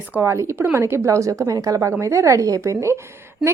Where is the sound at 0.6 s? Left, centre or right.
Right.